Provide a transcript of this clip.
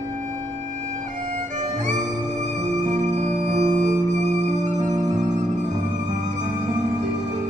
(no speech)